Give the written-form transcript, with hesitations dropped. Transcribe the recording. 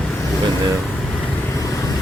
그러네요.